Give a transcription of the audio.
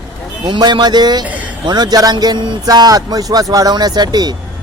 मुंबईमध्ये मनोज जरांगेंचा आत्मविश्वास वाढवण्यासाठी.